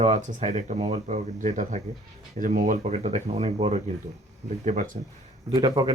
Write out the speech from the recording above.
দেওয়া আছে, সাইডে একটা মোবাইল পকেট যেটা থাকে, এই যে মোবাইল পকেটটা দেখেন অনেক বড় কিন্তু, দেখতে পাচ্ছেন দুইটা পকেট।